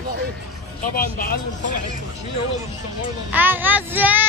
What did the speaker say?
طبعا معلم صالح الكوتشيه هو اللي بيصورنا. أغزة.